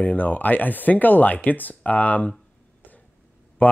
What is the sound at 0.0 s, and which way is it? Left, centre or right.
Speech, left.